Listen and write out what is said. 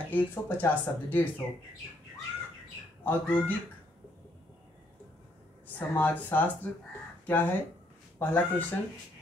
150 शब्द, 150। औद्योगिक समाजशास्त्र क्या है, पहला क्वेश्चन।